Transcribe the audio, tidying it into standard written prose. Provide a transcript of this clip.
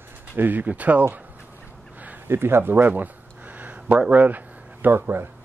As you can tell, if you have the red one, bright red, dark red.